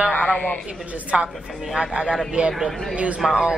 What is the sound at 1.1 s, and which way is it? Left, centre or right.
Speech, right.